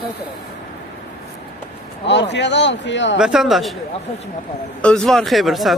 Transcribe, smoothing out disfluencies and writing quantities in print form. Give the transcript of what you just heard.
Arkaya da arkaya. Vətəndaş, Axır kimi aparar. Özü arxaya ver sən.